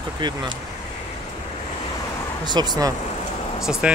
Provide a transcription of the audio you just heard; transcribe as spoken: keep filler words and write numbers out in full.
Как видно. Ну, собственно, состояние.